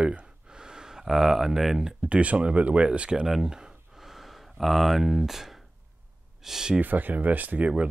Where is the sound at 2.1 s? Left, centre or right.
Right.